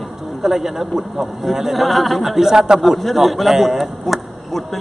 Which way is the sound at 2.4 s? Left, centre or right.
Right.